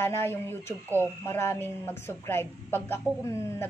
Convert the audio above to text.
Sana yung YouTube ko, maraming mag-subscribe. Pag ako kung